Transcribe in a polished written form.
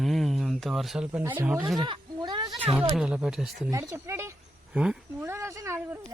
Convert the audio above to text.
అంత వర్షాలు పడిన చెమట చూడు, మూడో రోజు. చెమట చూడు ఎలా పెట్టేస్తుంది. డాడీ, చెప్పు డాడీ. ఆ? మూడో రోజు, నాలుగో రోజు.